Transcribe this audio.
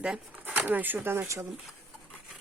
Hemen şuradan açalım.